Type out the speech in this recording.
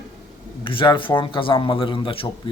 Güzel form kazanmalarında çok büyük.